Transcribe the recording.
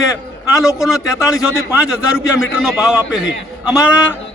આ લોકોનો 4300થી 5000 રૂપિયા મીટરનો ભાવ આપે છે. અમારા.